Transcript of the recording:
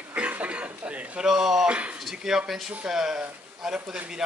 Però sí que jo penso que ara podem mirar.